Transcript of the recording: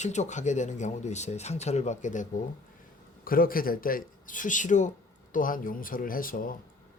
실족하게 되는 경우도 있어요. 상처를 받게 되고 그렇게 될 때 수시로 또한 용서를 해서.